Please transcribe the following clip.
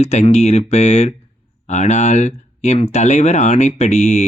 தங்கியிருப்பர். ஆனால் எம் தலைவர் ஆணைப்படியே.